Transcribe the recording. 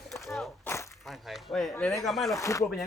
บ้านใคร เว้ยไหนๆก็มาเราทุบลงไปยัง